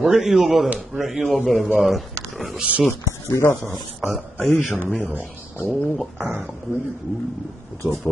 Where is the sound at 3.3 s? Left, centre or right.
Left.